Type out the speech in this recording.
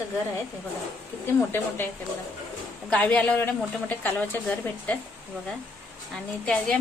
घर आहे ते बघा, किती मोठे मोठे आहेत ते बघा. गावी आल्यावर एवढे मोठे मोठे कालवाचे घर भेटतात हे बघा. आणि त्या ज्या.